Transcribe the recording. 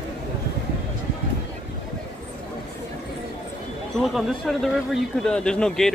So look, on this side of the river, you could, there's no gate.